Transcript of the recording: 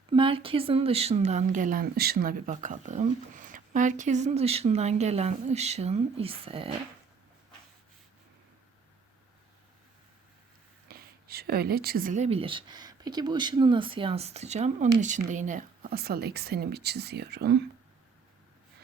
Merkezin dışından gelen ışına bir bakalım. Merkezin dışından gelen ışın ise şöyle çizilebilir. Peki bu ışını nasıl yansıtacağım? Onun için de yine asal eksenimi çiziyorum.